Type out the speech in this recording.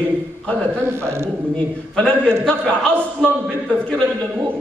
قال تنفع المؤمنين، فلن ينتفع أصلا بالتذكرة إلا المؤمن.